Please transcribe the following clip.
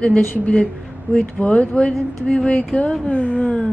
And then she'd be like, wait, what? Why didn't we wake up?